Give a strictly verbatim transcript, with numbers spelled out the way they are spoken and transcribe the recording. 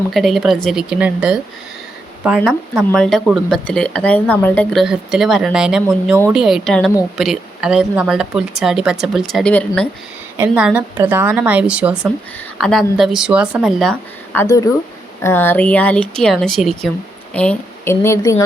നമുക്കിടയിൽ പ്രചരിക്കുന്നുണ്ട്. പണം നമ്മളുടെ കുടുംബത്തിൽ, അതായത് നമ്മളുടെ ഗൃഹത്തിൽ വരണതിന് മുന്നോടിയായിട്ടാണ് മൂപ്പര്, അതായത് നമ്മളുടെ പുൽച്ചാടി, പച്ചപ്പുൽച്ചാടി വരുന്നത് എന്നാണ് പ്രധാനമായ വിശ്വാസം. അത് അന്ധവിശ്വാസമല്ല, അതൊരു റിയാലിറ്റിയാണ് ശരിക്കും. ഏ എന്ന് കരുതി നിങ്ങൾ.